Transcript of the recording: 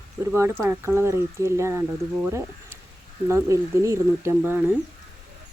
ഒരുപാട് പഴക്കമുള്ള വെറൈറ്റി അല്ല. അതാണ്ടോ ഇതുപോലെ ഉള്ള വലുതിന് 250 ആണ്.